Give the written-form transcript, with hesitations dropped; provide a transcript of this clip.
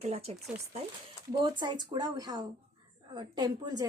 ఇలా చెక్స్ వస్తాయి. Both sides కూడా we have temple.